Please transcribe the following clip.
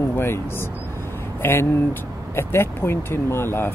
Ways. And at that point in my life,